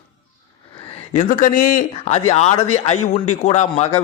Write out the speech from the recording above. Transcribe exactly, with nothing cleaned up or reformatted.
ఎందుకని అది ఆడది అయి ఉండి కూడా మగ.